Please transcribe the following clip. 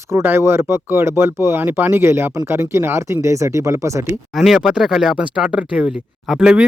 Screwdriver, पकड, bulb आणि पाणी गेले आपण, कारण की ना अर्थिंग द्यायसाठी बल्बासाठी. आणि या पत्र्याखाली आपण स्टार्टर ठेवली. आपल्या.